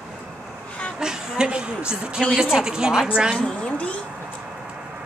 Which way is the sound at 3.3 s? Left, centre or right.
Left.